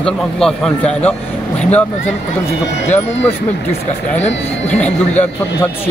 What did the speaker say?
مع الله سبحانه وتعالى، وحنا مثلا نقدروا نزيدوا قدام وماش ما نديوش كاس العالم، وحنا الحمد لله بفضل هذا الشيء.